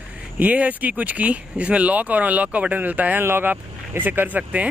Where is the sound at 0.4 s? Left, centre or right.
Right.